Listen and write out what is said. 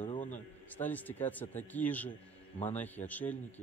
Илариона стали стекаться такие же монахи-отшельники.